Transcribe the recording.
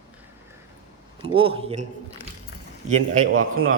โอ้เย็น เย็นไอออกข้างนอก